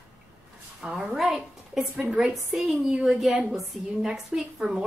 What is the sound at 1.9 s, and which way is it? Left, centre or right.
A woman's voice, centre.